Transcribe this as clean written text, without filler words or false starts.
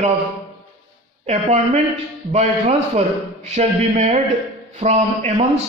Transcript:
Appointment by transfer shall be made from amongst.